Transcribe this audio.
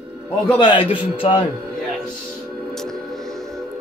Oh, I got there just in time. Yes.